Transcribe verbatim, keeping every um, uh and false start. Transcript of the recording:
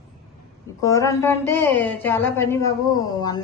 కూర అంటే చాలా పని బాబు.